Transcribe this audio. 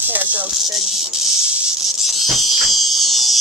There, go.